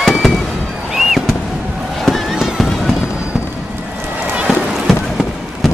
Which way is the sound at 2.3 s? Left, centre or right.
Centre.